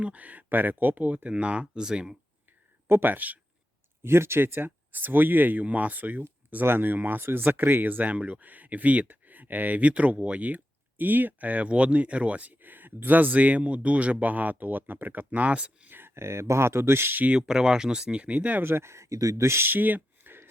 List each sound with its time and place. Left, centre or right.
0.0 s speech: right
1.3 s speech: right
2.8 s speech: right
4.0 s speech: right
15.4 s speech: right
15.9 s speech: right
17.3 s speech: centre
18.6 s speech: right
19.5 s a sound: right